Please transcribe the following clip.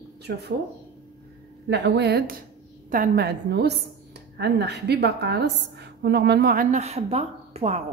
شوفوا العواد تاع المعدنوس، عندنا حبيبه قارص، و normalement عندنا حبه poireau.